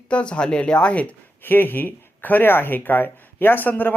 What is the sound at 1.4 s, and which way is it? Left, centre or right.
Speech, left.